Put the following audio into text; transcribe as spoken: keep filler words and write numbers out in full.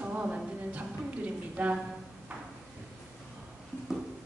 만드는 작품들입니다.